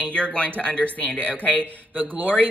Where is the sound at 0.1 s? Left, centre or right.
Left.